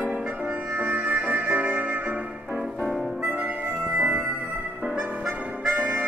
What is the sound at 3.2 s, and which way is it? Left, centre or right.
Clarinet, right.